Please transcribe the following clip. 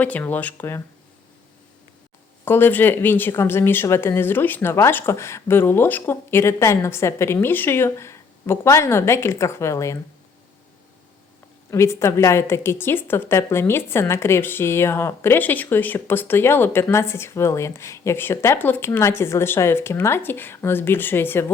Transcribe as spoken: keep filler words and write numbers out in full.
Потім ложкою. Коли вже вінчиком замішувати незручно, важко, беру ложку і ретельно все перемішую буквально декілька хвилин. Відставляю таке тісто в тепле місце, накривши його кришечкою, щоб постояло п'ятнадцять хвилин. Якщо тепло в кімнаті, залишаю в кімнаті, воно збільшується.